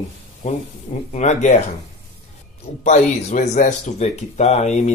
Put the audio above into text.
Quando, na guerra, o país, o exército vê que está.